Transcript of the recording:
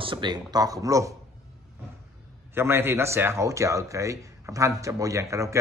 Sub điện to khủng luôn. Trong này thì nó sẽ hỗ trợ cái âm thanh trong bộ dàn karaoke.